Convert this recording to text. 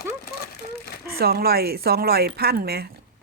200 200 พันแหม